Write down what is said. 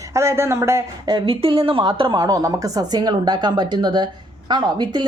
അതായത് നമ്മുടെ വിത്തിൽ നിന്ന് മാത്രമാണോ നമുക്ക് സസ്യങ്ങൾ ഉണ്ടാക്കാൻ പറ്റുന്നത്? ആണോ? വിത്തിൽ